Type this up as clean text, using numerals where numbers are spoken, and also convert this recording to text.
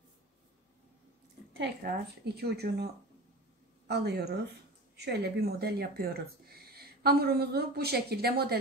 Tekrar iki ucunu alıyoruz. Şöyle bir model yapıyoruz. Hamurumuzu bu şekilde model.